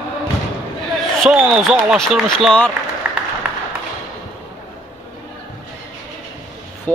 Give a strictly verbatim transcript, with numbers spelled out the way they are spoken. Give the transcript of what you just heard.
Son uzaqlaşdırmışlar.